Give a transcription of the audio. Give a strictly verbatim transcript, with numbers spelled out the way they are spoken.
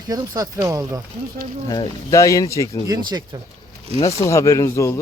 Yarım saat falan oldu. He, daha yeni çektiniz. Yeni çektim. Nasıl haberiniz oldu?